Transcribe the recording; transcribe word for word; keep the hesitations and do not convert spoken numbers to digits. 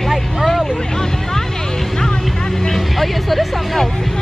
Like early. On Friday, not on Saturday. Oh yeah, so this is something else.